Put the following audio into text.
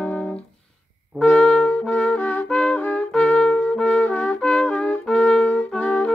(no speech)